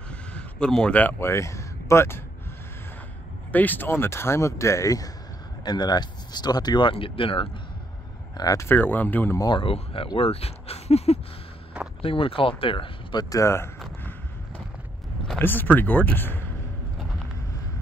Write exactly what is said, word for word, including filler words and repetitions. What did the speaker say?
A little more that way, but based on the time of day and that I still have to go out and get dinner, I have to figure out what I'm doing tomorrow at work. I think we're gonna call it there. But uh, this is pretty gorgeous.